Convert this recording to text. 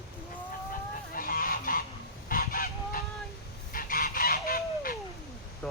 Ito.